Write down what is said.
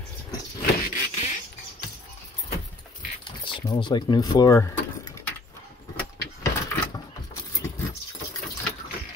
It smells like new floor.